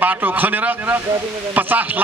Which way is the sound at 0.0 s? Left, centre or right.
Right.